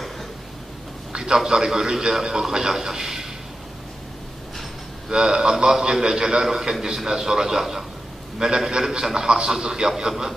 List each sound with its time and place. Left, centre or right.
1.1 s a sound: centre
1.5 s a man's voice: centre
5.0 s a man's voice: centre